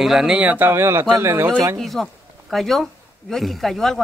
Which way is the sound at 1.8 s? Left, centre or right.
Centre.